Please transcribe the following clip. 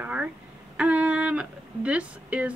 This is